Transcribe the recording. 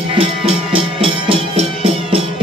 (no speech)